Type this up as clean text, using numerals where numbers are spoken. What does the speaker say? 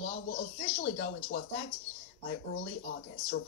Law will officially go into effect by early August.